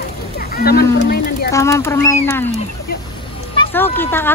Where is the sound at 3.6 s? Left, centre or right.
Centre.